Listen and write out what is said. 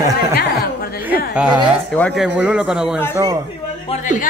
Delgada, por delgada. Ajá, igual que Bululo cuando comenzó. Por delgada.